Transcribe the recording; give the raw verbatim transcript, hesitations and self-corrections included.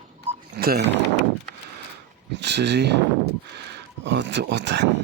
Ten. Czyli o, tu, o ten.